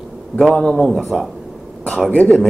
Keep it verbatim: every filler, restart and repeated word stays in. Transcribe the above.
側のもんがさ、陰で。